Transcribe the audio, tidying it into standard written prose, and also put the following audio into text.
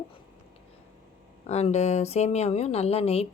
And சேமியாவையும் நல்லா நெய்.